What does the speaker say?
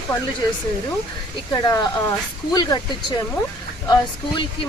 పనులు చేశారు. ఇక్కడ స్కూల్ కట్టించాము. స్కూల్కి.